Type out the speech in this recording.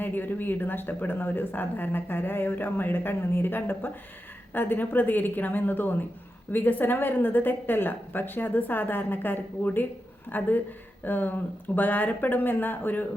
നേടിയ ഒരു വീട് നഷ്ടപ്പെടുന്ന ഒരു സാധാരണക്കാരായ ഒരു അമ്മയുടെ കണ്ണുനീര് കണ്ടപ്പോൾ അതിനെ പ്രതികരിക്കണമെന്ന് തോന്നി. വികസനം വരുന്നത് തെറ്റല്ല, പക്ഷെ അത് സാധാരണക്കാർക്ക് കൂടി അത് ഉപകാരപ്പെടുമെന്ന ഒരു.